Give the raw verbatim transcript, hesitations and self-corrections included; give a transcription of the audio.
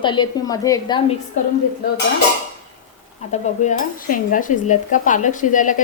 आली आहेत. मी मध्ये एकदा मिक्स करून घेतलं होतं. आता बघूया शेंगा शिजल्यात का. पालक शिजायला काही.